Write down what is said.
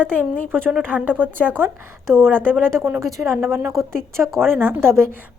এমনিই প্রচণ্ড ঠান্ডা পড়ছে এখন, তো রাতের বেলাতে কোনো কিছুই রান্নাবান্না করতে ইচ্ছা করে না। তবে।